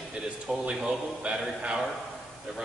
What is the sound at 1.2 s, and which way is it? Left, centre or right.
Speech, right.